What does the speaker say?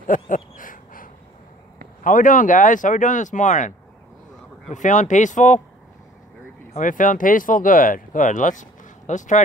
How we doing, guys? How we doing this morning? We feeling peaceful? Very peaceful. Are we feeling peaceful? Good. Good. Let's try.